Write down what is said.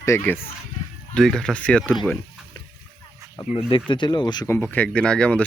Package 2 কাঠা 76 point. আপনারা দেখতে চাইলে অবশ্যই কমপক্ষে একদিন আগে আমাদের।